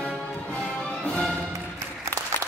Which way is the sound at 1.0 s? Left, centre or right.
Centre.